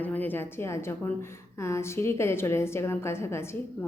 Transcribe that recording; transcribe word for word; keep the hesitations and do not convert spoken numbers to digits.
মাঝে মাঝে যাচ্ছি। আর যখন সিঁড়ির কাছে চলে এসেছি, একদম কাছাকাছি।